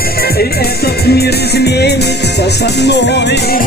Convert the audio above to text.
И этот мир изменится со мной.